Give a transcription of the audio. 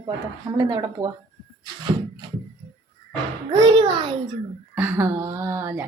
പോവാ, നമ്മളിന്ന് എവിടെ പോവാ? ഗുരുവായൂർ. ആ.